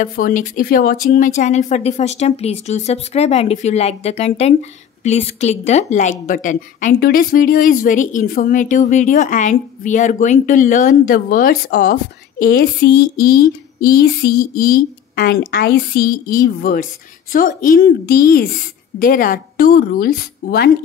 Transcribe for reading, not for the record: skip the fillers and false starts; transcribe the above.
Phonics. If you are watching my channel for the first time, please do subscribe, and if you like the content, please click the like button. And today's video is very informative video, and we are going to learn the words of ACE, ECE and ICE words. So in these there are two rules. One